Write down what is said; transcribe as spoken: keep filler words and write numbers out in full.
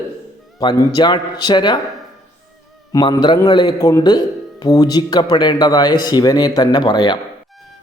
പഞ്ചാക്ഷര മന്ത്രങ്ങളെ കൊണ്ട് പൂജിക്കപ്പെടേണ്ടതായ ശിവനെ തന്നെ പറയാം.